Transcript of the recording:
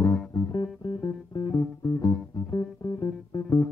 (no speech)